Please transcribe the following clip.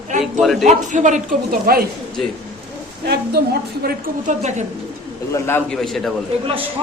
এই quality. Hot favourite কবুতর ভাই। জি। একদম হট ফেভারিট কবুতর দেখেন। এগুলোর নাম কি ভাই সেটা বলেন। এগুলো।